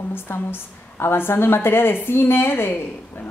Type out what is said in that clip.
Cómo estamos avanzando en materia de cine, de, bueno,